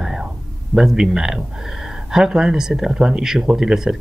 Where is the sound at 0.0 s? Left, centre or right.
Centre.